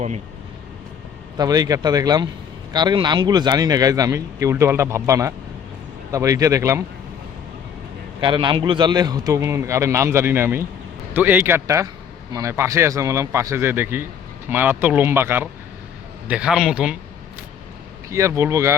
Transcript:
আমি। তারপরে এই কারটা দেখলাম, কার নামগুলো জানি না গাইজ আমি, কেউ উল্টো পাল্টা ভাববা না। তারপর এইটা দেখলাম, কারের নামগুলো জানলে হতো, কোনো কারের নাম জানি না আমি। তো এই কারটা মানে পাশে আছে, বললাম পাশে যেয়ে দেখি, মারাত্মক লম্বা কার, দেখার মতন, কি আর বলবো।